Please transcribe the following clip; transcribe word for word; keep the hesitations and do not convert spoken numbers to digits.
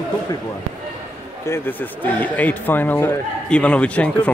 Okay, this is the eight final. Ivan Ovichenko from.